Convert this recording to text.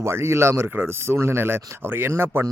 வழி இல்லாமல் இருக்கிற ஒரு சூழ்நிலையில் அவர் என்ன பண்ண?